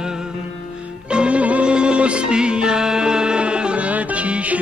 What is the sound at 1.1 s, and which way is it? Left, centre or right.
Music, right.